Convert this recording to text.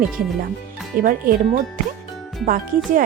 মেখে নিলাম। এবার এর মধ্যে বাকি যে